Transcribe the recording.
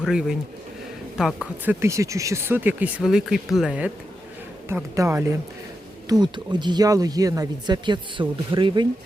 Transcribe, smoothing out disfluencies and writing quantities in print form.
Гривень. Так, це 1600, якийсь великий плед. Так, далі. Тут одіяло є навіть за 500 гривень.